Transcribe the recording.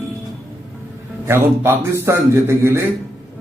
এখন পাকিস্তান যেতে গেলে